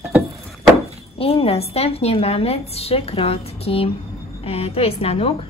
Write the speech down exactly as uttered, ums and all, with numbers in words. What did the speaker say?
I następnie mamy trzykrotki. E, to jest Nanook.